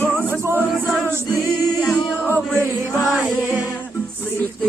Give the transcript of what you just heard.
Господь завжди оберігає всіх.